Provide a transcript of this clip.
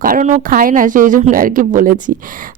কারণ ও খায় না, সেই জন্য আর কি বলেছি।